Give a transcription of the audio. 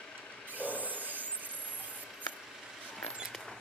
(no speech)